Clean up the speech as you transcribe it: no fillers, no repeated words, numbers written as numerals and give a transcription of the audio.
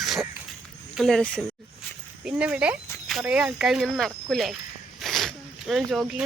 നല്ല രസമുണ്ട്. പിന്നെ ഇവിടെ കുറേ ആൾക്കാർ ഇങ്ങനെ നടക്കൂലേ, ജോഗിങ്.